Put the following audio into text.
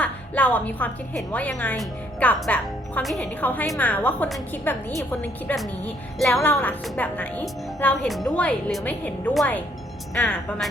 เราอะมีความคิดเห็นว่ายังไงกับแบบความคิดเห็นที่เขาให้มาว่าคนนึงคิดแบบนี้คนนึงคิดแบบนี้ แล้วเราล่ะคิดแบบไหน เราเห็นด้วยหรือไม่เห็นด้วย ประมาณ